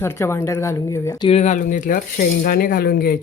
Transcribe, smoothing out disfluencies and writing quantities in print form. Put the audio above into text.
मिक्सरच्या भांड्यात घालून घेऊया. तीळ घालून घेतल्यावर शेंगदाणे घालून घ्यायचे.